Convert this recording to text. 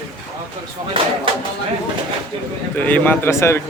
তো এই মাদ্রাসার।